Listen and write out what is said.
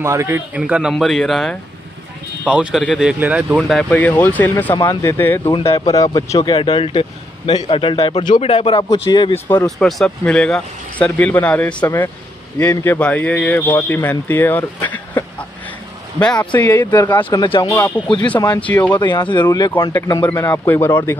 Market, इनका number ये रहा है, पाउच करके देख लेना है। दून डायपर ये होलसेल में सामान देते हैं। दून डायपर आप बच्चों के, अडल्ट नहीं, अडल्ट डायपर, जो भी डायपर आपको चाहिए इस पर उस पर सब मिलेगा। सर बिल बना रहे हैं इस समय, ये इनके भाई है, ये बहुत ही मेहनती है। और मैं आपसे यही दरख्वास्त करना चाहूँगा, आपको कुछ भी सामान चाहिए होगा तो यहाँ से ज़रूर ले। कॉन्टैक्ट नंबर मैंने आपको एक बार और दिखा।